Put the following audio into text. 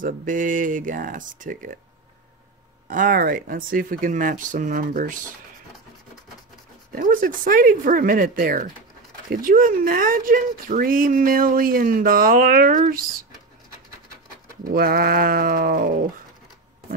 A big ass ticket. All right, let's see if we can match some numbers. That was exciting for a minute there. Could you imagine $3 million? Wow.